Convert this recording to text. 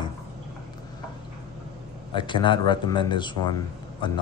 I cannot recommend this one enough.